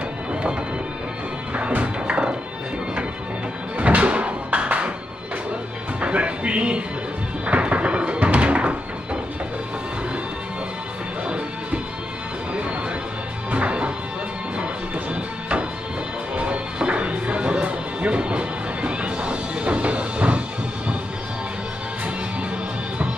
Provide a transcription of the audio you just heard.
Yep.